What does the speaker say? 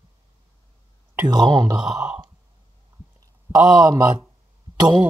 Tu rendras. Ah, ma.